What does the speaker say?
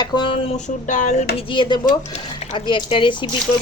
এখন মুসুর ডাল ভিজিয়ে দেব। আজকে একটা রেসিপি করব।